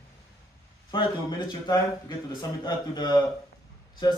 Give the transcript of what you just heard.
Try to manage your time to get to the summit, to the